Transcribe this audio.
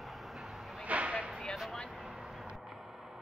You want me to go check the other one?